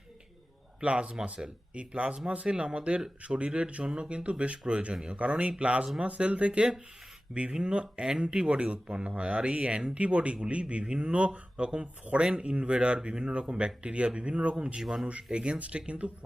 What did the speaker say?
Plasma sell, এই plasma sell আমাদের শরীরের জন্য কিন্তু বেশ প্রয়োজনীয়, কারণ এই প্লাজমা সেল থেকে বিভিন্ন অ্যান্টিবডি উৎপন্ন হয়, আর এই অ্যান্টিবডিগুলি বিভিন্ন রকম ফরেন ইনভেডার, বিভিন্ন রকম ব্যাকটেরিয়া, বিভিন্ন রকম জীবাণুর এগেনস্টে কিন্তু।